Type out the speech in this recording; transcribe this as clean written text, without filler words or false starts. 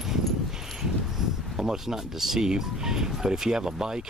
Almost not deceive, but if you have a bike,